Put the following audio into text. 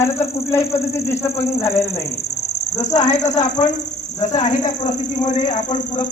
तर कुठल्याही पद्धतीत डिस्टर्बिंग झालेलं नाही. जसं आहे तसं आपण, जसं आहे त्या परिस्थितीमध्ये आपण पुढे.